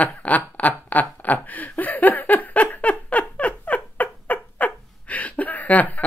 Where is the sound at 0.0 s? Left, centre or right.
Left.